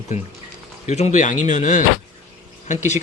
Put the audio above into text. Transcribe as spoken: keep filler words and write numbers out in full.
아무튼 요 정도 양이면은 한 끼.